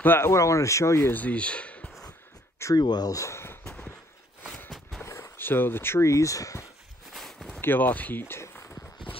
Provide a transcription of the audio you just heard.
But what I wanted to show you is these tree wells. So the trees give off heat.